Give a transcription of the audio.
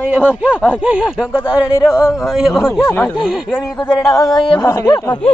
దొంగసారనిరో ఇక మీకు శరణం.